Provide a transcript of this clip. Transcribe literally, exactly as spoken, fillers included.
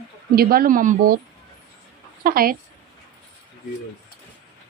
Di ba lumambot? Sakit? Hindi naman.